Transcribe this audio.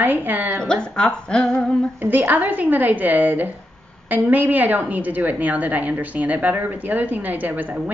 It looks awesome. The other thing that I did, and maybe I don't need to do it now that I understand it better, but the other thing that I did was I